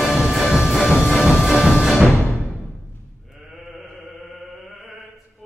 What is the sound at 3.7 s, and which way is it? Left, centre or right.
Chant, centre.